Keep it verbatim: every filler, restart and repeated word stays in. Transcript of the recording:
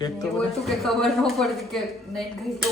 એવું હતું કે ખબર ન પડતી કે નહીં ગઈ.